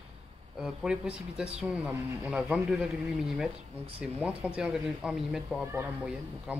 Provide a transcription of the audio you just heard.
Pour les précipitations, on a 22,8 mm, donc c'est moins 31,1 mm par rapport à la moyenne, donc un